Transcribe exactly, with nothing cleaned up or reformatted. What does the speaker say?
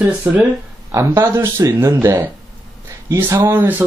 스트레스를 안 받을 수 있는데 이 상황에서.